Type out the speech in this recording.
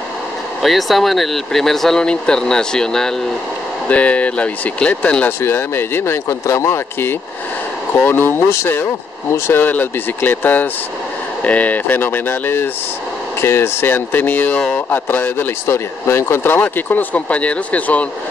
Hoy estamos en el primer Salón Internacional de la Bicicleta en la ciudad de Medellín. Nos encontramos aquí con un museo de las bicicletas fenomenales que se han tenido a través de la historia. Nos encontramos aquí con los compañeros que son